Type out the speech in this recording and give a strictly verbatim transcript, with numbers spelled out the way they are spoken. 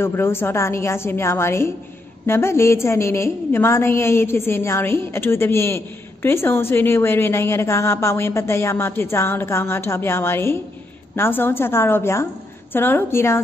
ဘရိုစောတာနီကရှင်းပြပါတယ်။ နံပါတ်လေးချက်အနေနဲ့ မြန်မာနိုင်ငံရေးဖြစ်စဉ်များတွင် အထူးသဖြင့် တွေးဆုံဆွေးနွေးပွဲတွင် နိုင်ငံတကာကပါဝင်ပတ်သက်ရမှာဖြစ်ကြောင်း ၎င်းကထောက်ပြပါတယ်။ နောက်ဆုံးချက်ကတော့ဗျာ ကျွန်တော်တို့ပြည်ထောင်